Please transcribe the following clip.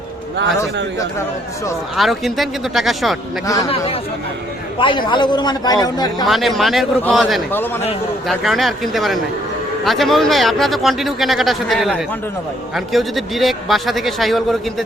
আচ্ছা। তিনটা কেনার উদ্দেশ্য আছে। আরো কিনতেন কিন্তু টাকা শর্ট নাকি? পাই না ভালো গরু, মানে পাই না অন্য একটা। মানে মানের গরু পাওয়া যায় না, ভালো মানের গরু। যার কারণে আর কিনতে পারেন নাই। আচ্ছা মমিন ভাই, আপনারা তো কন্টিনিউ কেনাকাটার সাথে রিলেটেড, কন্টিনিউ ভাই। কারণ কেউ যদি ডিরেক্ট বাসা থেকে শাহিওয়াল গরু কিনতে।